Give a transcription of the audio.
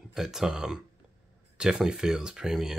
It definitely feels premium.